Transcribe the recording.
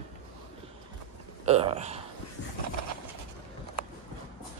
Ugh.